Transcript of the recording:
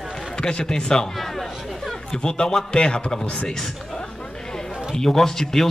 Preste atenção. Eu vou dar uma terra para vocês. E eu gosto de Deus.